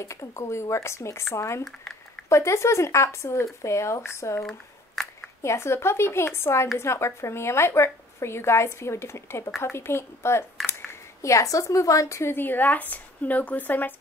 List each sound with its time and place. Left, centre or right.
0.0 s a woman's voice: left
4.4 s a sound: centre
5.4 s a woman's voice: left
12.4 s a woman's voice: left